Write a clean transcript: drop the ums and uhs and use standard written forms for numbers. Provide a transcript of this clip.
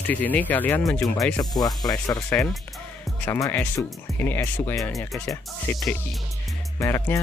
Di sini kalian menjumpai sebuah flasher sen sama ESU. Ini ESU kayaknya guys ya, CDI. Mereknya